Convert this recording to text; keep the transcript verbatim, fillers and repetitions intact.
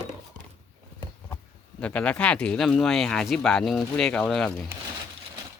แล้วก็ราคาถือนำหน่วยห้าสิบบาทหนึ่งผู้ใดก็เอาเลยครับนี่